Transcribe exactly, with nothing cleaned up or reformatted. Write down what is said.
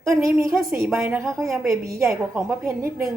ต้นนี้มีแค่สี่ใบนะคะเขายัง baby ใหญ่กว่าของป้าเพนนิดนึง